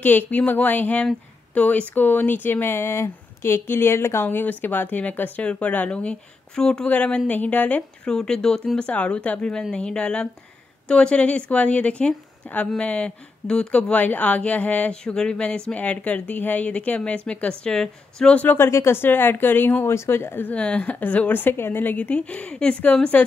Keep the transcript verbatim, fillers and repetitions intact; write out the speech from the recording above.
Cake भी मंगवाए हैं, तो इसको नीचे मैं केक की लेयर लगाऊंगी, उसके बाद फिर मैं कस्टर्ड ऊपर डालूंगी। फ्रूट वगैरह मैंने नहीं डाले, फ्रूट दो तीन बस आड़ू था, फिर मैंने नहीं डाला। तो चलो जी, इसके बाद ये देखें अब मैं दूध का बॉयल आ गया है, शुगर भी मैंने इसमें ऐड कर दी है। ये देखिए अब मैं इसमें custard slow slow करके कस्टर्ड ऐड कर रही हूँ और इसको ज़ोर से कहने लगी थी इसको।